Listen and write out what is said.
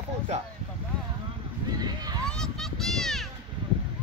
Puta.